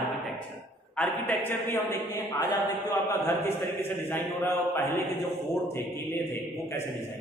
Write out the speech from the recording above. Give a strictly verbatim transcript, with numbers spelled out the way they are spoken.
Architecture. Architecture भी हम देखते हैं, आज आप देखते हो आपका घर किस तरीके से डिजाइन हो रहा है और पहले के जो फोर्ट थे, किले थे, वो कैसे डिजाइन।